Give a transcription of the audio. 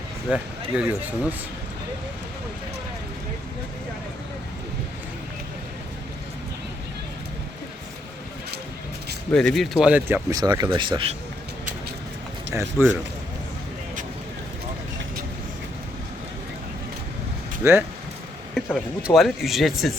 Ve görüyorsunuz. Böyle bir tuvalet yapmışlar arkadaşlar. Evet, buyurun. Ve bir tarafı bu tuvalet ücretsiz.